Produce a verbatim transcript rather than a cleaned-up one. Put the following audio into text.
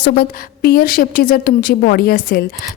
सोबत पियर शेपची जर तुमची बॉडी असेल.